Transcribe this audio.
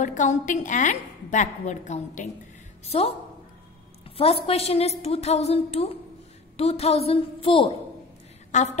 Counting and backward counting. So first question is 2002, 2004. After